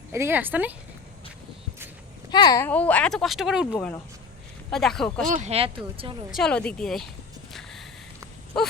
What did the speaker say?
এদিকে রাস্তা নেই? হ্যাঁ, ও এত কষ্ট করে উঠবো কেন? ও দেখো কষ্ট। হ্যাঁ তো চলো। চলো ওদিক দিয়ে যাই। উফ।